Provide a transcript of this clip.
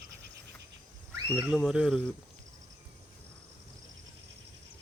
நெல் மாதிரியே இருக்குது.